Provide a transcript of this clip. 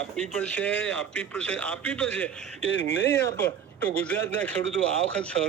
આપવી પડશે, આપવી પડશે, આપવી પડશે. એ નહીં આપે તો ગુજરાતના ખેડૂતો આ વખત.